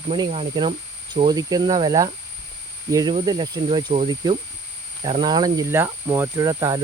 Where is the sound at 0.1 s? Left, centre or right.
Right.